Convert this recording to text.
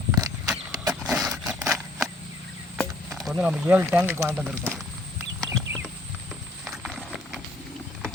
இப்போ வந்து நம்ம 7 டேங்குக்கு வாங்கிட்டு வந்திருக்கோம்.